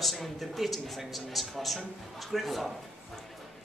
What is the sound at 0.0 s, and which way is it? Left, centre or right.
Music, centre.